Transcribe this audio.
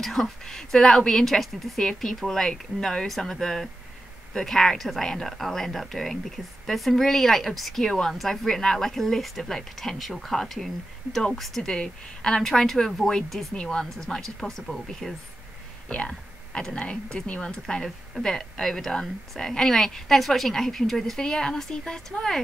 of. So that'll be interesting to see if people like know some of the characters I'll end up doing, because there's some really like obscure ones. I've written out like a list of like potential cartoon dogs to do, and I'm trying to avoid Disney ones as much as possible because, yeah, I don't know, Disney ones are kind of a bit overdone. So anyway, thanks for watching. I hope you enjoyed this video, and I'll see you guys tomorrow.